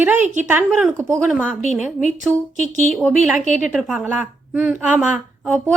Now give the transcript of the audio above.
ஷிராய்க்கு தன்பரனுக்கு போகணுமா அப்படின்னு மிச்சு, கிக்கி, ஒபிலாம் கேட்டுட்டு இருப்பாங்களா? ஆமா, அவ.